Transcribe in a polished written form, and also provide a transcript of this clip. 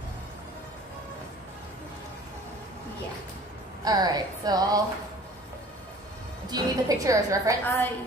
Yeah. All right, so do you need the picture as reference?